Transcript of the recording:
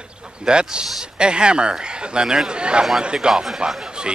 That's a hammer, Leonard. I want the golf club. See?